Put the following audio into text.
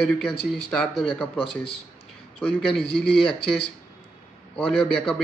You can see start the backup process. So you can easily access all your backup.